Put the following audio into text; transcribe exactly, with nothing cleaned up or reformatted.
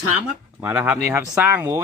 ถามครับ มาแล้วครับนี่ครับสร้างหมู